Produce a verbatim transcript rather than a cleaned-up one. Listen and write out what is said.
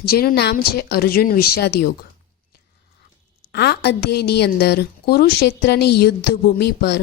જેનું નામ છે અર્જુન વિષાદ યોગ. આ અધ્યાયની અંદર કુરુક્ષેત્રની યુદ્ધભૂમિ પર.